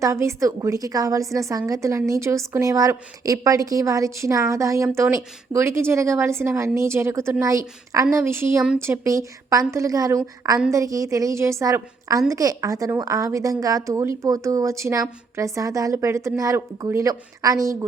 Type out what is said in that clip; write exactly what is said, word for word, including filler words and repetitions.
తవ్విస్తూ గుడికి కావలసిన సంగతులన్నీ చూసుకునేవారు. ఇప్పటికీ వారిచ్చిన ఆదాయంతోనే గుడికి జరగవలసినవన్నీ జరుగుతున్నాయి అన్న విషయం చెప్పి పంతులు గారు అందరికీ తెలియజేశారు. అందుకే అతను ఆ విధంగా తూలిపోతూ వచ్చిన ప్రసాదాలు పెడుతున్నారు గుడిలో అని.